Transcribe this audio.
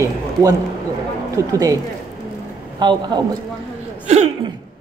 One, two, today. How much? 100.